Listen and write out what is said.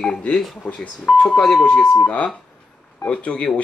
움직이는지 보시겠습니다. 초까지 보시겠습니다. 이쪽이